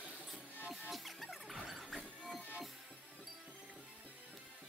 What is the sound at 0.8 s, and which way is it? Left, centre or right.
Music, centre.